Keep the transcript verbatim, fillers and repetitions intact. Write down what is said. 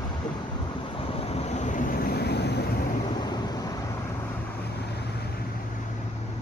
(no speech)